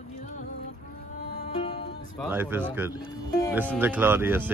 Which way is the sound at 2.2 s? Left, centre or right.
Centre.